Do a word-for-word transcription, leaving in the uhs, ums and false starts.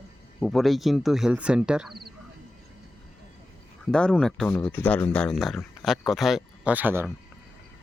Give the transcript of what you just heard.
উপরেই কিন্তু health centre. দারুণ একটা অনুভূতি, দারুণ দারুণ দারুণ, এক কথায় অসাধারণ।